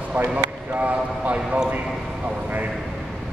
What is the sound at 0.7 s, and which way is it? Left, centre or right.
Speech, right.